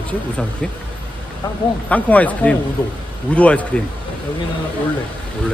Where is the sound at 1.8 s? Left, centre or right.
Centre.